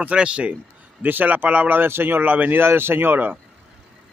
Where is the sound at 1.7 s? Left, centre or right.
Right.